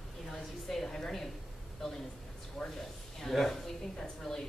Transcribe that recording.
You know, as you say, the Hibernia building is gorgeous, and we think that's really